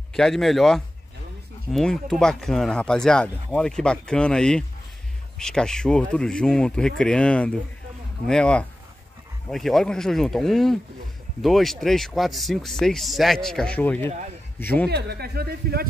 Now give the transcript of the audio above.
Que é de melhor. Muito bacana, rapaziada. Olha que bacana aí. Os cachorros tudo junto, recreando, né, ó. Olha aqui, olha como os cachorros juntos. 1, 2, 3, 4, 5, 6, 7 cachorros aqui junto. Pedro, a cachorra tem filhote.